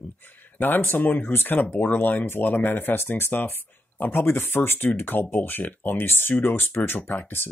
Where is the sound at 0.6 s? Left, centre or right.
Left.